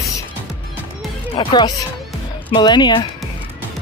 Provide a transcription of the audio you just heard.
Across millennia.